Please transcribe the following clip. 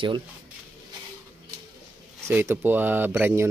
So ito po brand new.